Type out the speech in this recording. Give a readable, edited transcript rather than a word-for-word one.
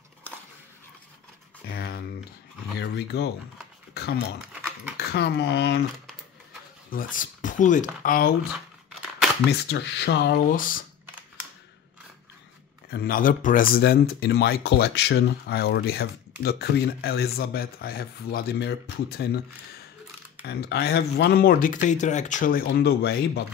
And here we go. Come on. Come on. Let's pull it out. Mr. Charles. Another president in my collection. I already have the Queen Elizabeth. I have Vladimir Putin. And I have one more dictator actually on the way, but